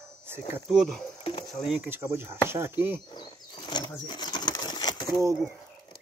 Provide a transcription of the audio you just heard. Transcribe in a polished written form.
Secar tudo. Essa lenha que a gente acabou de rachar aqui. Vai fazer fogo.